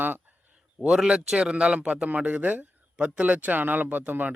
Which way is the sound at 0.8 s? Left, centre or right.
Centre.